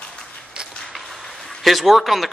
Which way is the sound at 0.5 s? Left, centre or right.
Right.